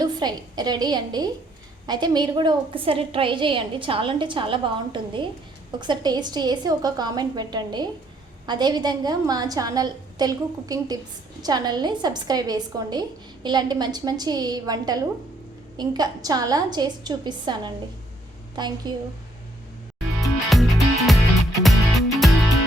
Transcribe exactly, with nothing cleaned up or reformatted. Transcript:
Fry ready అండి. అయితే మీరు కూడా ఒక్కసారి ట్రై చేయండి, చాలా అంటే చాలా బాగుంటుంది. ఒకసారి టేస్ట్ చేసి ఒక కామెంట్ పెట్టండి. అదేవిధంగా మా channel Telugu cooking tips ఛానల్ని సబ్స్క్రైబ్ చేసుకోండి. ఇలాంటి మంచి మంచి వంటలు ఇంకా చాలా చేసి చూపిస్తానండి. Thank you.